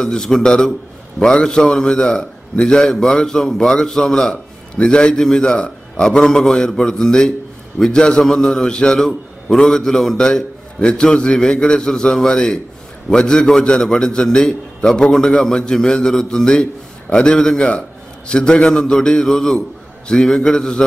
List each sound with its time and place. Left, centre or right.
0.0 s a man's voice: centre